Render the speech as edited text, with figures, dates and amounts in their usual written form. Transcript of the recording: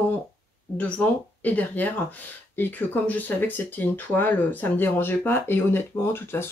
Devant et derrière, et que comme je savais que c'était une toile, ça me dérangeait pas. Et honnêtement, de toute façon,